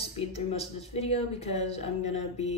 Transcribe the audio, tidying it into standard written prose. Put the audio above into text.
Speed through most of this video because I'm gonna be